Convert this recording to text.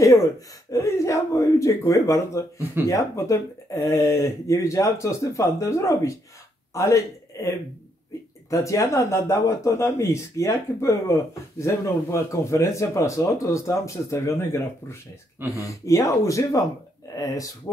Ja powiem, dziękuję bardzo. Ja potem nie wiedziałem, co z tym fantem zrobić. Ale Tatiana nadała to na Mińsk. Jak było, ze mną była konferencja prasowa, to zostałem przedstawiony Graf Pruszyński. I ja używam